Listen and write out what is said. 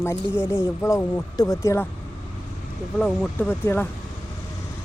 மல்லிகையிலையும் எவ்வளவு மொட்டு பற்றியலா, எவ்வளவு மொட்டு பற்றியலா.